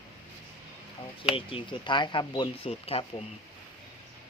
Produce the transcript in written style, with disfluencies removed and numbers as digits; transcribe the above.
โอเคกิ่งสุดท้ายครับบนสุดครับผม